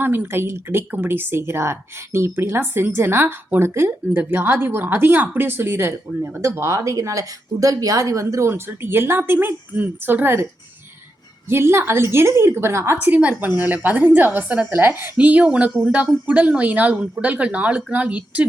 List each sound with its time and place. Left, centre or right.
0.0 s a woman's voice: right
13.0 s speech: centre